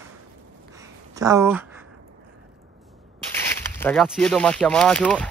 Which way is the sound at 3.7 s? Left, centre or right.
Centre.